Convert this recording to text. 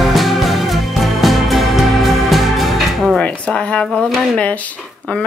Alright, so I have all of my mesh on my